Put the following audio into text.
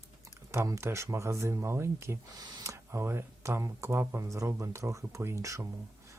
Там теж магазин маленький, але там клапан зроблений трохи по-іншому.